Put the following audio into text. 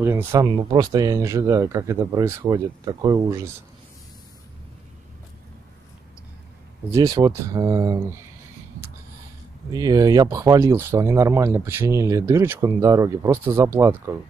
Блин, сам, ну просто я не ожидаю, как это происходит. Такой ужас. Здесь вот я похвалил, что они нормально починили дырочку на дороге, просто заплатку.